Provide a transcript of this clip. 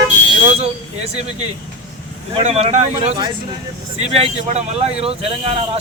ఈరోజు ఏసీబీకి ఇవ్వడం వలన, ఈరోజు సిబిఐకి ఇవ్వడం వల్ల ఈరోజు తెలంగాణ రాష్ట్ర.